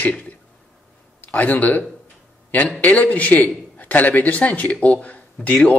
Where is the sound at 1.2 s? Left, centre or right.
Left.